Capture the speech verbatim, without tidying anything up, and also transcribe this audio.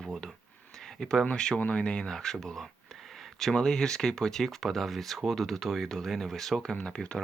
Воду. І певно, що воно й не інакше було. Чималий гірський потік впадав від сходу до тої долини високим на півтора.